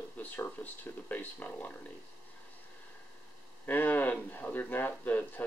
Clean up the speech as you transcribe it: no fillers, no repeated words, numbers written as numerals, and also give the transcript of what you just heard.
the surface to the base metal underneath. And other than that, the